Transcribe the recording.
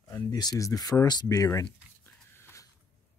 And this is the first bearing.